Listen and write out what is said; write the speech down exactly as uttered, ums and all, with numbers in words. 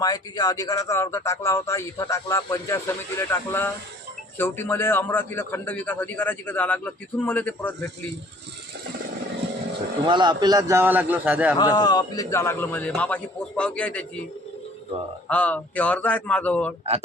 माहितीच्या अधिकाराचा अर्ज टाकला होता, इथं टाकला, पंचायत समितीला टाकला. शेवटी मला अमरावतीला खंड विकास अधिकाऱ्याच्याकडे जावं लागलं, तिथून मला ते परत भेटली. तुम्हाला अपिलात जावं लागलं साध्या अर्जासाठी? हा, अपिलेत जावं लागलं मला. मापाशी पोस्ट पावती आहे त्याची. बरं. हा, ते अर्ज आहेत माझ्याजवळ. आता.